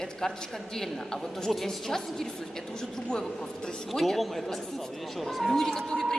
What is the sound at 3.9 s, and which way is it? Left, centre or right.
A man's voice, centre.